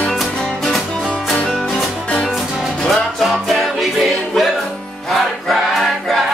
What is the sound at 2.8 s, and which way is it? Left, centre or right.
Music, centre.